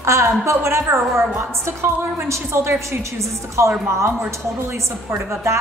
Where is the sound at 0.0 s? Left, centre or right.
Right.